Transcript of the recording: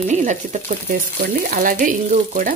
ఇలా చితక్కొట్టి వేసుకోండి. అలాగే ఇంగువ కూడా.